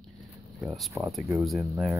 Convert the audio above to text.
It's got a spot that goes in there.